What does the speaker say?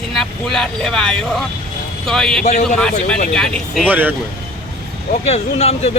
ના ફુલાર લેવા આવ્યો તો એ કીધું માસીબાની ગાડી છે. ઉભા રહ્યો એક મિનિટ. ઓકે, શું નામ છે?